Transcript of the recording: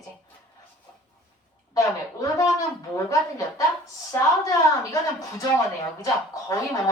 그 다음에 5번은 뭐가 틀렸다? Seldom. 이거는 부정어네요. 그죠? 거의 뭐뭐.